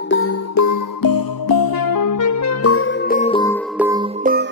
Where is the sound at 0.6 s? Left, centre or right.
Left; by 3.5 s centre.